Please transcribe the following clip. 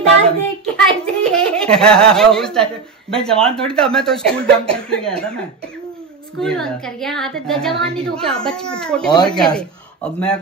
देख के आए थे। उस टाइम मैं जवान थोड़ी था, मैं तो स्कूल बंद करके गया था। मैं स्कूल बंद कर गया। हाँ तो जवान नहीं तो क्या, बच्चे छोटे और क्या। अब मैं।